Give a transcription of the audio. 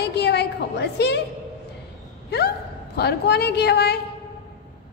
કહેવાય ખબર છે? હા, ફર કોને કહેવાય?